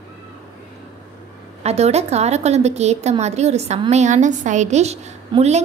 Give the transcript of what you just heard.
அதோட காரக்குழம்புக்கு ஏற்ற மாதிரி ஒரு செம்மையான சைட் டிஷ் முள்ளங்கி.